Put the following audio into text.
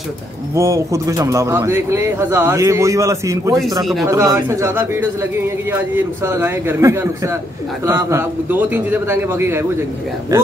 वो खुद को हमलावर। आप देख लें, हजार ये वही वाला सीन कुछ इस तरह का। 1000 से ज्यादा वीडियोस लगी हुई हैं कि आज ये नुस्खा लगाए, गर्मी का नुस्खा, फलां फलां, दो तीन चीजें बताएंगे, बाकी गायब हो जाएंगी। वो।